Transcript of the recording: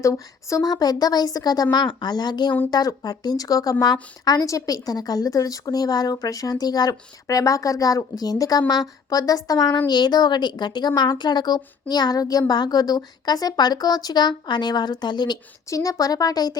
సుమ పెద్ద వయసు కదమ్మా, అలాగే ఉంటారు, పట్టించుకోకమ్మా అని చెప్పి తన కళ్ళు తుడుచుకునేవారు ప్రశాంతి గారు. ప్రభాకర్ గారు, ఎందుకమ్మా పొద్దస్తమానం ఏదో ఒకటి గట్టిగా మాట్లాడకు, నీ ఆరోగ్యం బాగోదు, కాసేపు పడుకోవచ్చుగా అనేవారు తల్లిని. చిన్న పొరపాటైతే.